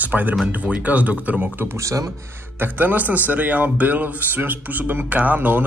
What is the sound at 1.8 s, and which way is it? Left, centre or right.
Speech, right.